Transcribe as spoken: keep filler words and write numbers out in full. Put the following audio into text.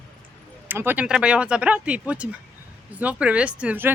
А потім треба його забрати і потім знов привезти вже.